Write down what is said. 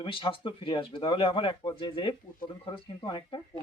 জমির স্বাস্থ্য ফিরে আসবে। তাহলে আমার এক পর্যায়ে যে উৎপাদন খরচ কিন্তু অনেকটা কমে।